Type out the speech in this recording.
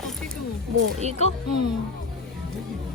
뭐 이거? 응.